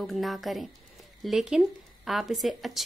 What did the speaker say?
ना करें, लेकिन आप इसे अच्छे।